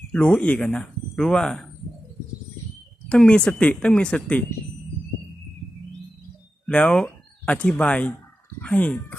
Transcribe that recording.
รู้อีกนะรู้ว่า ต้องมีสติต้องมีสติ แล้วอธิบายให้